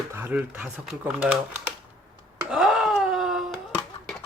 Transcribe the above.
다를 다 섞을 건가요? 아!